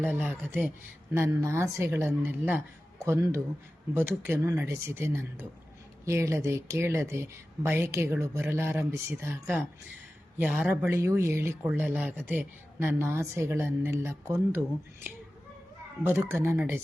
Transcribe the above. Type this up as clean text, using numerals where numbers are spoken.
ಲಾಗದೆ ನನ್ನಾಸೆಗಳನ್ನೆಲ್ಲ ಕೊಂದು ಬದುಕನ್ನು ನಡೆಸಿದೆ ನಂದು. ಹೇಳದೆ ಕೇಳದೆ ಬಯಕೆಗಳು ಬರಲಾರಂಭಿಸಿದಾಗ ಯಾರ ಬಳಿಯೂ ಹೇಳಿಕೊಳ್ಳಲಾಗದೆ ನನ್ನ ಆಸೆಗಳನ್ನೆಲ್ಲ ಕೊಂದು ಬದುಕನ್ನು ನಡೆಸಿದೆ.